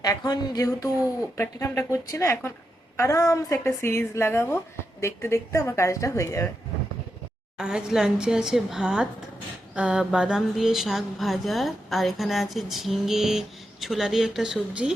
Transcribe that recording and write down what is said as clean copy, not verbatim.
এখন যেহেতু প্র্যাকটিকামটা করছি না, এখন আরামসে একটা সিরিজ লাগাবো, দেখতে দেখতে আমার কাজটা হয়ে যাবে। আজ লাঞ্চে আছে ভাত, বাদাম দিয়ে শাক ভাজা, আর এখানে আছে ঝিঙে ছোলা দিয়ে একটা সবজি।